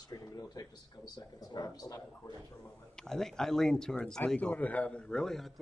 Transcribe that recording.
Stream, but it'll take just a couple seconds, so I'll have to stop recording for a moment. I think I lean towards legal. I thought it had, really? I thought.